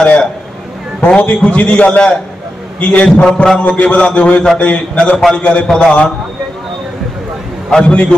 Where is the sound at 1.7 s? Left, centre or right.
Left.